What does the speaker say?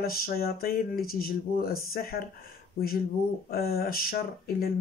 الشياطين اللي تيجلبوا السحر ويجلبوا الشر إلى.